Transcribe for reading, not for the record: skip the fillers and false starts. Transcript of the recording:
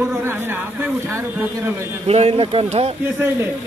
हामीले हातमै उठाएर बोकेर लैजान्छौँ। बुढानीलकण्ठ। त्यसैले।